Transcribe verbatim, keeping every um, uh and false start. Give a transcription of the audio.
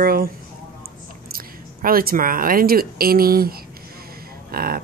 Probably tomorrow. I didn't do any uh,